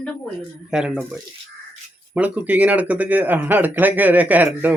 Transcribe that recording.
കരണ്ടും പോയി. നമ്മൾ കുക്കിങ്ങിന് അടുക്കള കയറിയ കരണ്ട്.